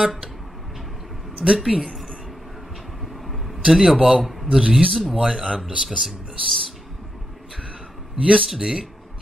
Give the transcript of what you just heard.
But let me tell you about the reason why I'm discussing this. Yesterday,